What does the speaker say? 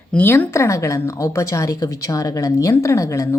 ನಿಯಂತ್ರಣಗಳನ್ನು, ಔಪಚಾರಿಕ ವಿಚಾರಗಳ ನಿಯಂತ್ರಣಗಳನ್ನು.